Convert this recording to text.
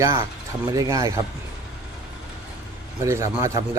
ยากทำไม่ได้ง่ายครับ ไม่ได้สามารถทำได้